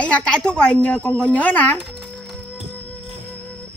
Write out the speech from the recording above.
Cái thuốc rồi nhờ còn nhớ nè.